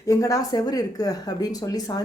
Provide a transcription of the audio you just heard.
எங்கடா செவுரு இருக்குது அப்படின்னு சொல்லி.